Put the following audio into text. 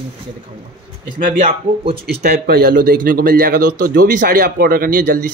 करके दिखाऊंगा। इसमें भी आपको कुछ इस टाइप का येलो देखने को मिल जाएगा दोस्तों। जो भी साड़ी आपको ऑर्डर करनी है जल्दी।